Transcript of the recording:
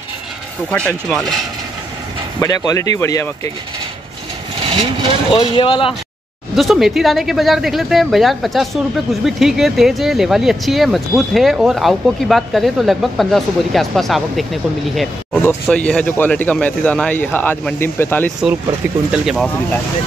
सूखा टंच माल है, बढ़िया क्वालिटी भी बढ़िया है मक्के की। और ये वाला दोस्तों मेथी दाने के बाजार देख लेते हैं। बाजार 5000 रुपये कुछ भी ठीक है, तेज है, लेवाली अच्छी है, मजबूत है। और आवकों की बात करें तो लगभग 1500 बोरी के आसपास आवक देखने को मिली है। और दोस्तों यह जो क्वालिटी का मेथी दाना है यह आज मंडी में 4500 रुपये प्रति क्विंटल के भाव से बिका है।